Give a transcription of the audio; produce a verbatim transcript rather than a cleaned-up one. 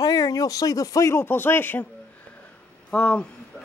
Here, and you'll see the fetal position. Um.